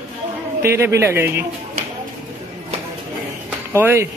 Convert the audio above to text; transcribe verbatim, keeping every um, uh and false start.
तेरे भी लगेगी। ओए।